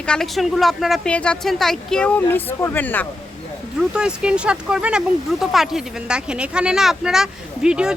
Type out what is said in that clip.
কালেকশনগুলো আপনারা পেয়ে যাচ্ছেন, তাই কেউ মিস করবেন না। দ্রুত স্ক্রিনশট করবেন এবং দ্রুত পাঠিয়ে দিবেন। দেখেন এখানে না আপনারা ভিডিও।